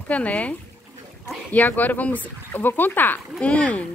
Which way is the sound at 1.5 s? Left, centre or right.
Left.